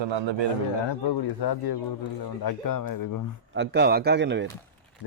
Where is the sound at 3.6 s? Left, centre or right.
Right.